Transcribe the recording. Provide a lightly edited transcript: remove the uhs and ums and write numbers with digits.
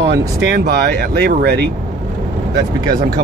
On standby at Labor Ready. That's because I'm coming.